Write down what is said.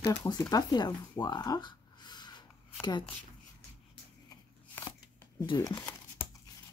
J'espère qu'on s'est pas fait avoir. 4, 2.